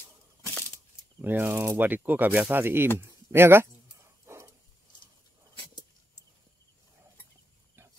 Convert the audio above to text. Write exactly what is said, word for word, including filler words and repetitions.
Ya buat iku ka biasa si im. Ya kah?